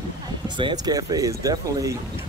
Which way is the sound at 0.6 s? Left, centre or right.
Centre.